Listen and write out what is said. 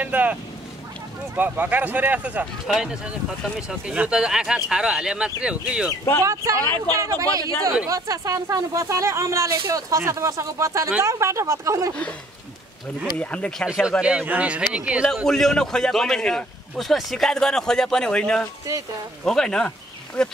त भकाएर सोरे जस्तो छ। छैन छैन, खतमै छ कि यो त आँखा छारो हाले मात्रै हो कि यो। बच्चा सानो सानो बच्चाले अम्लाले त्यो 6-7 वर्षको बच्चाले जाउँ बाटो भत्काउनु। होइन कि हामीले ख्याल ख्याल गरे होइन, उसलाई उल्ल्याउन खोजे पनि होइन, उसको सिकायत गर्न खोजे पनि होइन, त्यही त हो कि होइन?